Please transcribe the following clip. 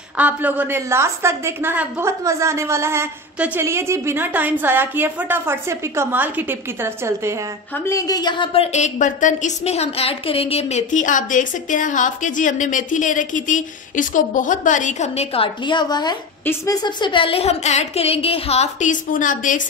आप लोगों ने लास्ट तक देखना है, बहुत मजा आने वाला है। तो चलिए जी, बिना टाइम जाया किए फटाफट से अपनी कमाल की टिप की तरफ चलते हैं। हम लेंगे यहाँ पर एक बर्तन, इसमें हम ऐड करेंगे मेथी। आप देख सकते हैं हाफ kg हमने मेथी ले रखी थी, इसको बहुत बारीक हमने काट लिया हुआ है। इसमें सबसे पहले हम ऐड करेंगे हाफ टी स्पून, आप देख